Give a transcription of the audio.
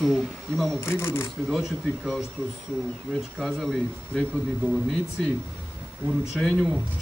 Imamo prigodu svjedočiti, kao što su već kazali prethodni govornici, uručenju.